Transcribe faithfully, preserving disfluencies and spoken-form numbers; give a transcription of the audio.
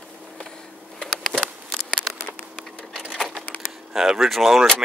Uh, original owner's